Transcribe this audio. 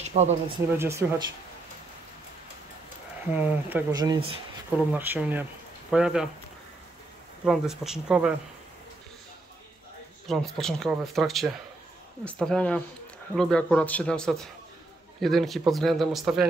Pada, więc nie będzie słychać tego, że nic w kolumnach się nie pojawia. Prądy spoczynkowe. Prąd spoczynkowy w trakcie ustawiania. Lubię akurat 701 pod względem ustawienia.